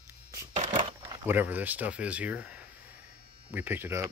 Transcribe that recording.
Whatever this stuff is here, we picked it up.